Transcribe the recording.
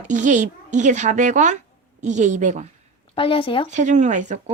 이게 400원, 이게 200원. 빨리 하세요. 세 종류가 있었고.